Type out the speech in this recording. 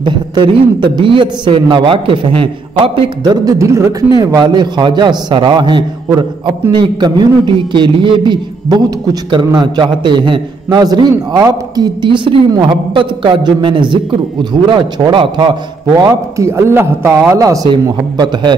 बेहतरीन तबीयत से नावाकिफ़ हैं। आप एक दर्द दिल रखने वाले ख्वाजा सरा हैं और अपनी कम्युनिटी के लिए भी बहुत कुछ करना चाहते हैं। नाज़रीन, आपकी तीसरी मोहब्बत का जो मैंने ज़िक्र अधूरा छोड़ा था वो आपकी अल्लाह ताला से मोहब्बत है।